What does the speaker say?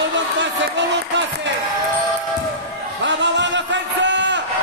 Molt bon passe, molt bon passe! Va, va, va, defensa!